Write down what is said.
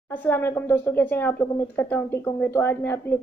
अस्सलाम वालेकुम दोस्तों, कैसे हैं आप लोग? उम्मीद करता हूँ ठीक होंगे। तो आज मैं आपके लिए।